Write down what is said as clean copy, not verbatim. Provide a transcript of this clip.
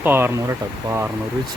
പാറന്നൂർ കേട്ടോ. പാറന്നൂർ.